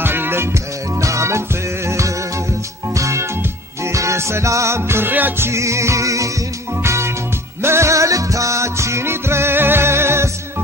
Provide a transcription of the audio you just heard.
ባለን ቀና መንፈስ የሰላም ጥሪያችን መልእክታችን ይድረስ።